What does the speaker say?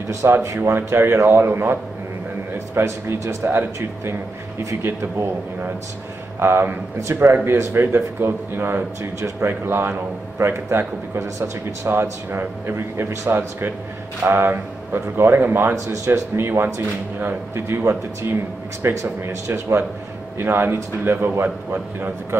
You decide if you want to carry it hard or not, and it's basically just an attitude thing if you get the ball. You know, it's in Super Rugby it's very difficult, you know, to just break a line or break a tackle because it's such a good sides. You know, every side is good. But regarding a mindset, it's just me wanting, you know, to do what the team expects of me. It's just what, you know, I need to deliver what you know the coach.